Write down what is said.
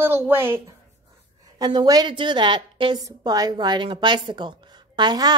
Little weight, and the way to do that is by riding a bicycle. I have.